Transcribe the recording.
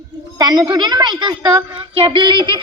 त्यांना थोडी ना माहित असतं की आपल्याला इथे.